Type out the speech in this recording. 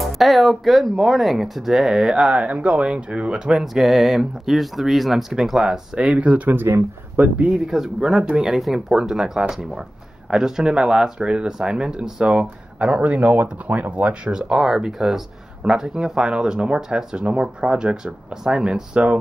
Heyo, good morning. Today I am going to a Twins game. Here's the reason I'm skipping class. A, because of Twins game, but B, because we're not doing anything important in that class anymore. I just turned in my last graded assignment, and so I don't really know what the point of lectures are because we're not taking a final, there's no more tests, there's no more projects or assignments, so.